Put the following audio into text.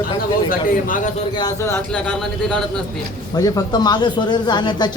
अण्णाभाऊ साठे मागासवर्गीय असं असल्या कारणाने ते काढत नसतील. म्हणजे फक्त मागासवर्गीय आणि त्याच्या.